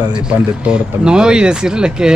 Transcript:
De pan de torta. No, y decirles que